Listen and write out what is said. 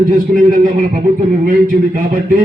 చేసుకునే విధంగా మన ప్రభుత్వం నిర్వహించింది. కాబట్టి.